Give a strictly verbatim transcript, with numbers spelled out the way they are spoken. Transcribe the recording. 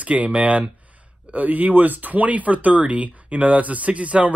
Game, man. Uh, he was twenty for thirty. You know, that's a sixty-seven